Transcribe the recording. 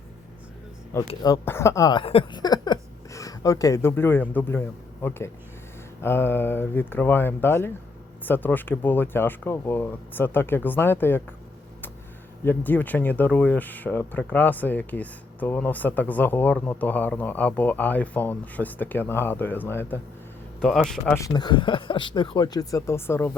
Окей. А. Окей, дублюємо, дублюємо. Окей. Відкриваємо далі. Це трошки було тяжко, бо це так, як, знаєте, як дівчині даруєш прикраси якісь, то воно все так загорнуто гарно, або iPhone щось таке нагадує, знаєте. То аж не хочеться то все робити.